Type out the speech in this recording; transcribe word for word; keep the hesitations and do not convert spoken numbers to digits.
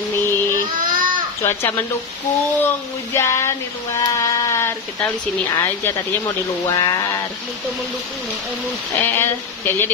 Ini cuaca mendukung, hujan di luar. Kita di sini aja, tadinya mau di luar. Untuk mendukung, eh, jadinya di.